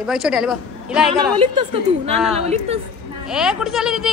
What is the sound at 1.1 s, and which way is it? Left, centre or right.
A woman's voice, centre.